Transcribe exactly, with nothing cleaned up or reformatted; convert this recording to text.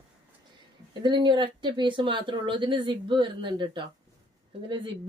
ഇതിൽ ഇനി ഒരൊറ്റ പീസ് മാത്രമേ ഉള്ളൂ. ഇതിന് സിബ് വരുന്നുണ്ട് കേട്ടോ. ഇതിന് സിബ്.